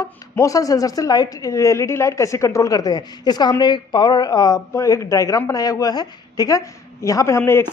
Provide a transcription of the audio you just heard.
Motion sensor से light, LED light कैसे control करते हैं, इसका हमने एक डायग्राम बनाया हुआ है, ठीक है। यहाँ पे हमने एक